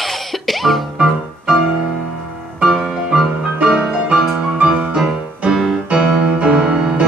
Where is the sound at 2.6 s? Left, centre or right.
Centre.